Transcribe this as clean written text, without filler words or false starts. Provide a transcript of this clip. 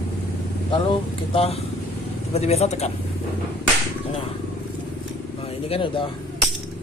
Lalu kita seperti biasa tekan. Nah, ini kan udah.